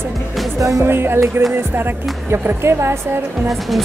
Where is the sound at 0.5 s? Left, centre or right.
Right.